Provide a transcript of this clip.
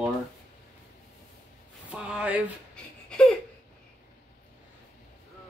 4, 5.